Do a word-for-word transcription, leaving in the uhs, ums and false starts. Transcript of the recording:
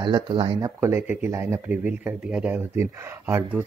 पहले तो लाइनअप को लेकर कि लाइनअप रिवील कर दिया जाए उस दिन, और दूसरा।